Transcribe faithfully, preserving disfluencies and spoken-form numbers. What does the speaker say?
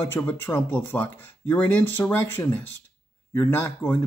Much of a Trump-fuck. You're an insurrectionist. You're not going to